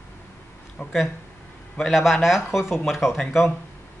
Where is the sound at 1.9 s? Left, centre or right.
Centre.